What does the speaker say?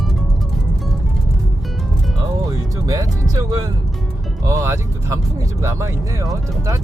이쪽 맨하튼 쪽은 아직도 단풍이 좀 남아 있네요. 좀.